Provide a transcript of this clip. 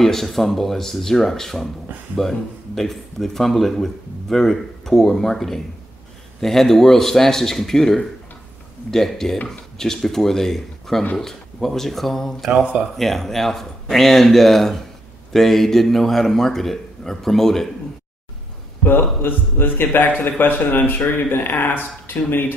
Obvious a fumble as the Xerox fumble, but they fumbled it with very poor marketing. They had the world's fastest computer, DEC did, just before they crumbled. What was it called? Alpha. Yeah, Alpha. And they didn't know how to market it or promote it. Well, let's get back to the question that I'm sure you've been asked too many